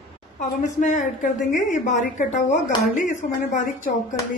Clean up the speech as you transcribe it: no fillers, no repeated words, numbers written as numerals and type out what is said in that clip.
अब हम इसमें ऐड कर देंगे ये बारीक कटा हुआ गार्लिक, इसको मैंने बारीक चॉप कर लिया।